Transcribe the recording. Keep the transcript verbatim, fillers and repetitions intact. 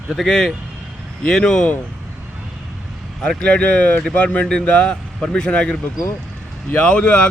ಜೊತೆಗೆ ಏನು archaeology ಡಿಪಾರ್ಟ್ಮೆಂಟಿಂದ permission ಆಗಿರಬೇಕು. ಯಾವುದೇ.